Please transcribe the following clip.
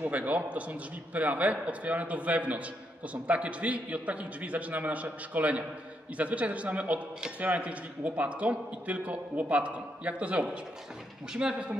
To są drzwi prawe, otwierane do wewnątrz. To są takie drzwi i od takich drzwi zaczynamy nasze szkolenia. I zazwyczaj zaczynamy od otwierania tych drzwi łopatką i tylko łopatką. Jak to zrobić? Musimy najpierw tą